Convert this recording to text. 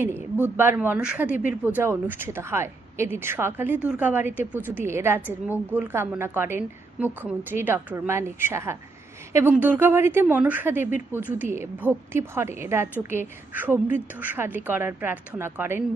মেনে বুধবার মনসা দেবীর পূজা অনুষ্ঠিত হয়। এদিন সকালে দুর্গাবাড়িতে পুজো দিয়ে রাজ্যের মঙ্গল কামনা করেন মুখ্যমন্ত্রী ডক্টর মানিক সাহা এবং দুর্গাবাড়িতে মনসা দেবীর পুজো দিয়ে ভক্তি ভরে রাজ্যকে সমৃদ্ধশালী করার প্রার্থনা করেন।